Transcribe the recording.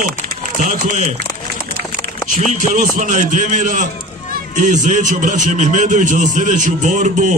Tako je. Šminker Osmana i Demira i Zećo braće Mehmedovića za sljedeću borbu.